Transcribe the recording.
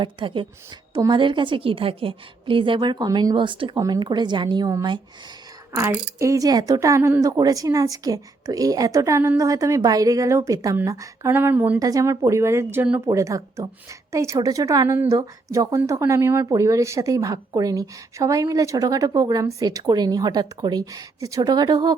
থাকে। তোমাদের কাছে কি থাকে? প্লিজ একবার কমেন্ট বক্সে কমেন্ট করে জানিও আমায়। আর এই যে এতটা আনন্দ করেছি না আজকে, তো এই এতটা আনন্দ হয়তো আমি বাইরে গেলেও পেতাম না, কারণ আমার মনটা যে আমার পরিবারের জন্য পড়ে থাকতো। তাই ছোটো ছোটো আনন্দ যখন তখন আমি আমার পরিবারের সাথেই ভাগ করে নিই। সবাই মিলে ছোটোখাটো প্রোগ্রাম সেট করে নিই হঠাৎ করেই, যে ছোটোখাটো হোক।